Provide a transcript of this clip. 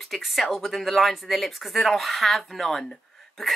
Lipstick settle within the lines of their lips because they don't have none. Because